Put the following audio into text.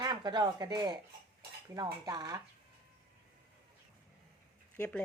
งามกระดอกกระเด้ พี่น้องจ๋า เก็บแล